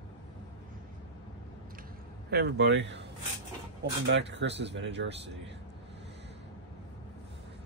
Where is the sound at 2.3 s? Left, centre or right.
Right.